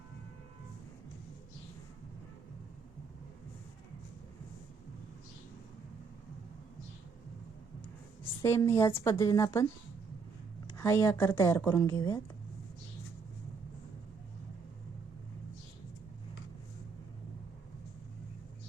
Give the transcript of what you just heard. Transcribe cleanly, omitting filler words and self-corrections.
Same ह्याच पद्धतीने आपण हाही आकार तयार करून घेऊयात.